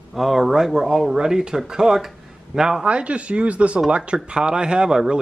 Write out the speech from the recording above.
All right, we're all ready to cook. Now I just use this electric pot I have. I really